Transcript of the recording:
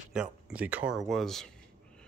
Now, the car was